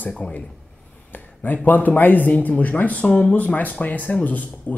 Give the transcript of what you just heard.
Com ele. Né? Quanto mais íntimos nós somos, mais conhecemos o